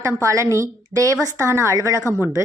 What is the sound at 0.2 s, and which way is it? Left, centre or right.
A woman's voice, right.